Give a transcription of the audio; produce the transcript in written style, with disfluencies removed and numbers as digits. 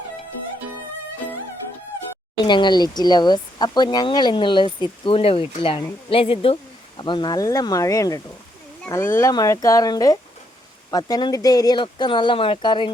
ഞങ്ങൾ little lovers. അപ്പോൾ ഞങ്ങൾ ഇന്നുള്ളത് സിത്തുവിന്റെ വീട്ടിലാണ് അല്ലേ സിത്തു? അപ്പോൾ നല്ല മഴയുണ്ട് കേട്ടോ, നല്ല മഴക്കാറുണ്ട്. പത്തനംതിട്ട ഏരിയയിലൊക്കെ നല്ല മഴക്കാറുണ്ട്.